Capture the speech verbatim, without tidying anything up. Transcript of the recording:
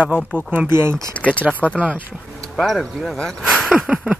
Gravar um pouco o ambiente. Quer tirar foto não, filho? Para de gravar, cara.